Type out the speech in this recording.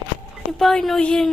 Niin painojen.